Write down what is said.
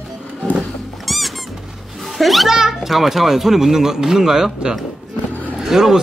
됐어? 잠깐만, 잠깐만요. 손에 묻는가요? 자, 열어보세요.